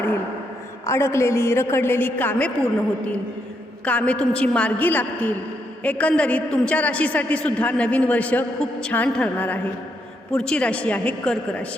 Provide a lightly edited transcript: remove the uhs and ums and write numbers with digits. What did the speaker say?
वाढेल. अडकलेली रखडलेली कामे पूर्ण होतील. कामे तुमची मार्गी लागतील. एकंदरीत तुमच्या राशीसाठी सुद्धा नवीन वर्ष खूप छान ठरणार आहे. पुढची राशी आहे कर्क राशी.